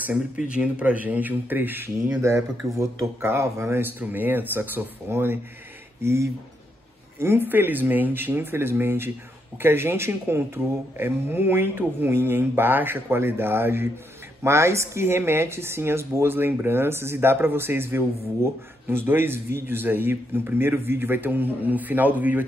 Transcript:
Sempre pedindo pra gente um trechinho da época que o vô tocava, né, instrumento, saxofone. E infelizmente, o que a gente encontrou é muito ruim, é em baixa qualidade, mas que remete sim às boas lembranças e dá pra vocês ver o vô nos dois vídeos aí. No primeiro vídeo vai ter no final do vídeo vai